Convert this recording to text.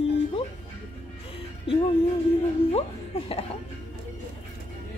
Jo, jo, jo, jo. Ja.